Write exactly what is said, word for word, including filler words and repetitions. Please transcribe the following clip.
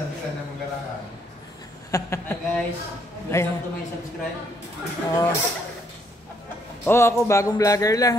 Sana maglalakad. Hi guys, welcome to my subscribe. Oh. Oh, ako bagong vlogger lang.